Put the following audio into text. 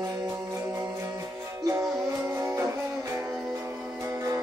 Yeah.